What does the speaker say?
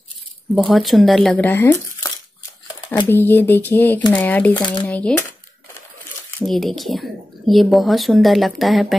बहुत सुंदर लग रहा है। अभी ये देखिए एक नया डिज़ाइन है ये देखिए, ये बहुत सुंदर लगता है।